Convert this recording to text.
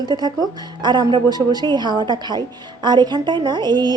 থাকুক, আর আমরা বসে বসে এই হাওয়াটা খাই। আর এখানটায় না এই